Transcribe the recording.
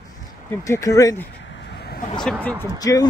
in Pickering on the 17th of June.